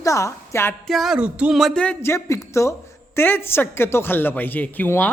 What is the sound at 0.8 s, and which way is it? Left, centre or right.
Speech, centre.